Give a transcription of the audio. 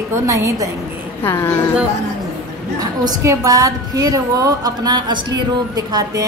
को नहीं देंगे। हाँ। तो उसके बाद फिर वो अपना असली रूप दिखाते हैं।